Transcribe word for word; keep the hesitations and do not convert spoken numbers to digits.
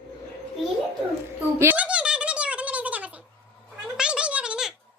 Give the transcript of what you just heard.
પી લે તું. તું.